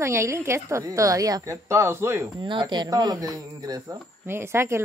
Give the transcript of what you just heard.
Doña Ailín, que esto todavía que es todo suyo. No termina. Aquí Todo lo que ingresó. Mire, sáquelo.